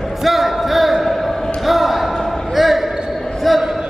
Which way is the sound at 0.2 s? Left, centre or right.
Centre.